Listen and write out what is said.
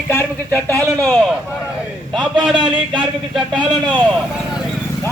కార్మిక చట్టాలను కాపాడాలి, కార్మిక చట్టాలను.